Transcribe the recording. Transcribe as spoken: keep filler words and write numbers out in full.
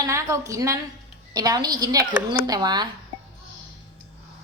นะเขากินนั้นไอ้บ่าวนี่กินได้ขึงนึงแต่ว่า